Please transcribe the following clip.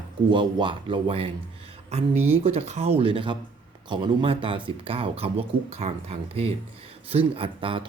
กลัวหวาดระแวง อันนี้ก็จะเข้าเลยนะครับ ของอนุมาตรา 19 คำว่าคุกคามทางเพศ ซึ่งอัตรา